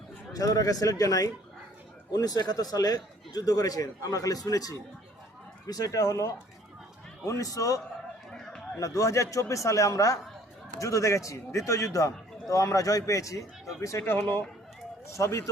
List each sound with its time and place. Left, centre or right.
0.3 s a man's voice: left
8.8 s a man's voice: left
14.0 s a man's voice: left
15.1 s a man's voice: left